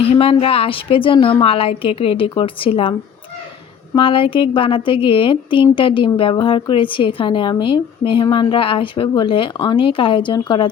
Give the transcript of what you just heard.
মেহমানরা আসবে জন্য মালাই cake ready করছিলাম। মালাই কেক বানাতে গিয়ে 3টা ডিম ব্যবহার করেছি এখানে আমি। মেহমানরা আসবে বলে অনেক আয়োজন করার।